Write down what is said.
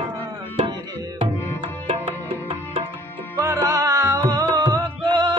پرائو.